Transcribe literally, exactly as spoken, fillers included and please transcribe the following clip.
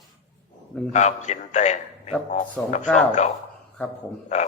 หนึ่งหก ครับขีดใต้ กับ หนึ่งหก สองเก้า กับสองเก้า ครับผม ครับ